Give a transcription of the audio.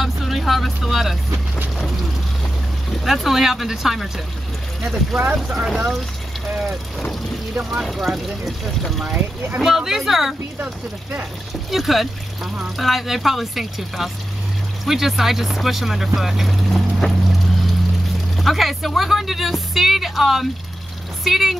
When we harvest the lettuce. That's only happened a time or two. Now the grubs are those, you don't want grubs in your system, right? I mean, well, these are... You could feed those to the fish. You could. But they probably sink too fast. I just squish them underfoot. Okay, so we're going to do seeding.